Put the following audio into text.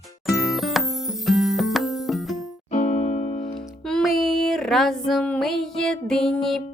Ми разом, ми єдині.